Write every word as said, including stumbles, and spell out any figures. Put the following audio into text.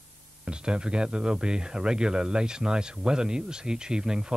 And don't forget that there'll be a regular late night weather news each evening.